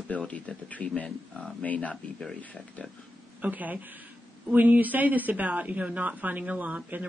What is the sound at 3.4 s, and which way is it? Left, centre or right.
Speech, right.